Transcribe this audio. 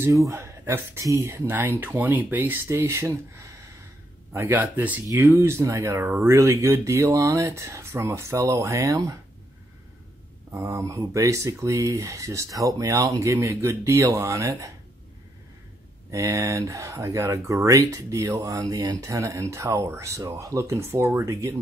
Yaesu FT920 base station. I got this used and I got a really good deal on it from a fellow ham who basically just helped me out and gave me a good deal on it. And I got a great deal on the antenna and tower. So looking forward to getting